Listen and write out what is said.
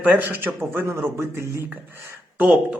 Перше, що повинен робити лікар. Тобто,